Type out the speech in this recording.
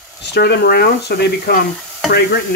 Stir them around so they become fragrant and